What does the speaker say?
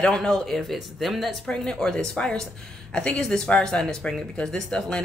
Don't know if it's them that's pregnant or this fire sign. I think it's this fire sign that's pregnant because this stuff landed.